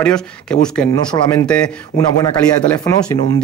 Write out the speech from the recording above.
Que busquen no solamente una buena calidad de teléfono, sino un